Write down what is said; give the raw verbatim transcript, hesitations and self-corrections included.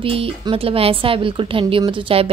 भी मतलब ऐसा है बिल्कुल ठंडियों में तो चाहे।